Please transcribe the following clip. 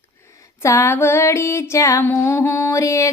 चावडीच्या मोहरे.